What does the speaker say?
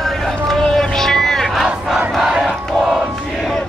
يحكمش. عسكر ما يحكمش.